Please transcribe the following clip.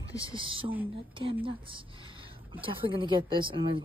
This is so damn nuts. I'm definitely gonna get this and I'm gonna